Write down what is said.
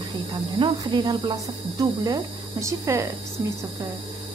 نخيطها من هنا ونخلي لها البلاصة في ال doublure، ماشي في سميتو في.